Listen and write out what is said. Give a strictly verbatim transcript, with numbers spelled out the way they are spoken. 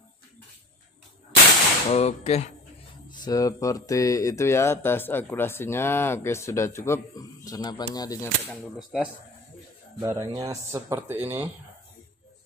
Oke, seperti itu ya tes akurasinya. Oke, sudah cukup. Senapannya dinyatakan lulus tes. Barangnya seperti ini.